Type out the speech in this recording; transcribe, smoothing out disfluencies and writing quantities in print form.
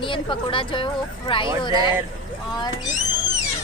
Onion pakora जो है वो फ्राई हो रहा है और।